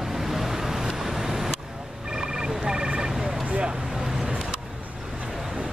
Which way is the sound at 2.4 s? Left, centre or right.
Right.